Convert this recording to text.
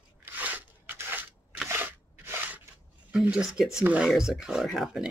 And just get some layers of color happening.